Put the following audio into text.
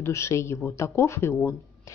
Душе его, таков и он.